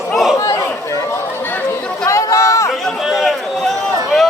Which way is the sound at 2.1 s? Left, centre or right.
Left.